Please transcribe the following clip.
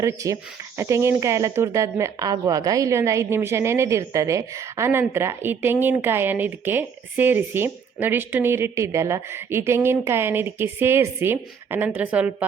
ರುಚಿ. ತೆಂಗಿನಕಾಯಿ ಎಲ್ಲ ತುರಿದಾದ್ಮೇ ಆಗುವಾಗ ಇಲ್ಲಿ ಒಂದು 5 ನಿಮಿಷ ನೆನೆದಿರ್ತದೆ. ಆನಂತರ ಈ ತೆಂಗಿನಕಾಯನ್ನು ಇದಕ್ಕೆ ಸೇರಿಸಿ ನೋಡಿ, ಇಷ್ಟು ನೀರಿಟ್ಟಿದ್ದೆಲ್ಲ, ಈ ತೆಂಗಿನಕಾಯನ್ನು ಇದಕ್ಕೆ ಸೇರಿಸಿ ಅನಂತರ ಸ್ವಲ್ಪ.